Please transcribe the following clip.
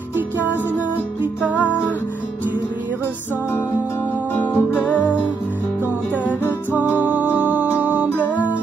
Icase ne plie pas, tu lui ressembles quand elle tremble.